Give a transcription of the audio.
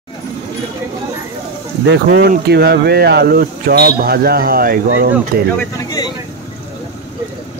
দেখুন কিভাবে আলুর চপ ভাজা হয় গরম তেলে।